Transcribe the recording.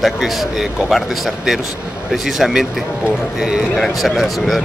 Ataques cobardes, arteros, precisamente por garantizar la seguridad.